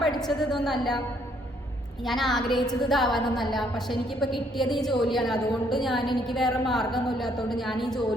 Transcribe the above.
പഠിച്ചത് ഇതൊന്നല്ല, ഞാൻ ആഗ്രഹിച്ചത് ഇതാവാനൊന്നല്ല, പക്ഷെ എനിക്കിപ്പോൾ കിട്ടിയത് ഈ ജോലിയാണ്. അതുകൊണ്ട് എനിക്ക് വേറെ മാർഗ്ഗമൊന്നും ഇല്ലാത്തതുകൊണ്ട് ഞാൻ ഈ ജോലി.